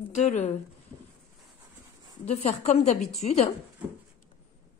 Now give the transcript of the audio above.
De faire comme d'habitude.